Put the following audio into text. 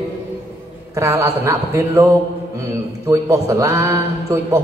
ក្រាលអាសនៈប្រគេនលោក ជួយបោះសាលា ជួយបោះ។